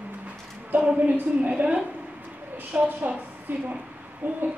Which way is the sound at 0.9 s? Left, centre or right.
Right.